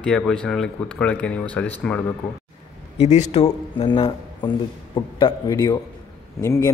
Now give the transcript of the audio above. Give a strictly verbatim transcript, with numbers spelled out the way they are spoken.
ರೀತಿಯ ಪೊಸಿಷನಲ್ಲಿ ಕೂತ್ಕೊಳ್ಳೋಕ್ಕೆ ನೀವು ಸಜೆಸ್ಟ್ ಮಾಡಬೇಕು. ಇದಿಷ್ಟು ನನ್ನ ಒಂದು ಪುಟ್ಟ ವಿಡಿಯೋ. ನಿಮಗೆ.